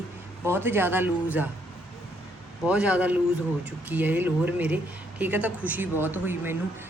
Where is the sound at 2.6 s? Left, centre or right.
Centre.